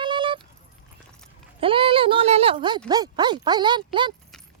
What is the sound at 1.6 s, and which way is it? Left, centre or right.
Speech, centre.